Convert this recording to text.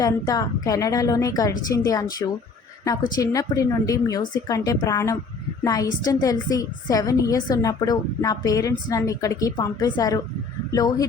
అంతా కెనడాలోనే గడిచింది అంశు. నాకు చిన్నప్పటి నుండి మ్యూజిక్ అంటే ప్రాణం. నా ఇష్టం తెలిసి 7 ఇయర్స్ ఉన్నప్పుడు నా పేరెంట్స్ నన్ను ఇక్కడికి పంపేశారు. లోహిత్.